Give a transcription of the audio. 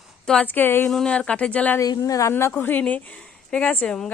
তো আজকে এই উনুনে আর কাঠের জালে আর এই উনুনে রান্না করিনি, ঠিক আছে।